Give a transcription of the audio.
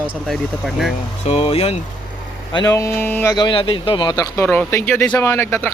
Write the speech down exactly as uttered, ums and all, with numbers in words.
Tayo dito, partner. Oo. So, yun. Anong gagawin natin ito, mga traktor, oh. Thank you din sa mga nagtatraktor.